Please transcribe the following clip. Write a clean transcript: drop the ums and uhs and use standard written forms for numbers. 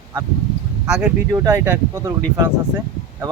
আগের ভিডিওটা এটা কতটুকু ডিফারেন্স আছে।